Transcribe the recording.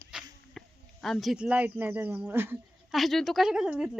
आमच्या इथं लाईट नाही त्याच्यामुळं. अजून तू कशा कशाच घेतलं?